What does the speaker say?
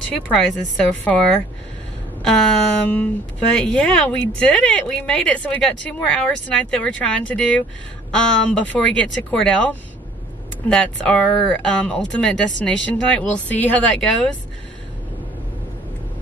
Two prizes so far. But yeah, we did it. We made it. So we got 2 more hours tonight that we're trying to do before we get to Cordele. That's our ultimate destination tonight. We'll see how that goes.